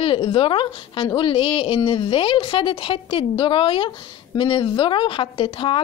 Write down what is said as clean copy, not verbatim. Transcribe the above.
ذرة، هنقول إيه؟ ان الذال خدت حتة ذراية من الذرة وحطتها.